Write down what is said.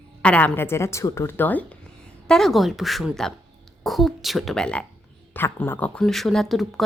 আর আমরা যারা ছোটর দল, তারা গল্প শুনতাম খুব ছোটবেলায়। ঠাকুমা কখনো শোনাতো।